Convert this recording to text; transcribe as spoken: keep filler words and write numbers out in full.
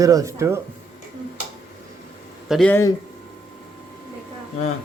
Roast ತಡಿಯ. ಹಾಂ.